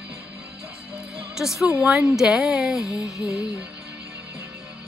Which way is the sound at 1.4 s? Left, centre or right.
Centre.